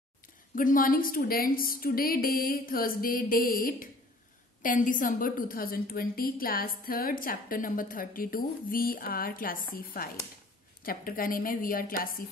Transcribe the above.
Good morning students. Today day Thursday, date 10 December 2020, class 3rd, chapter number 32, We Are Classified. Chapter का name है We Are Classified.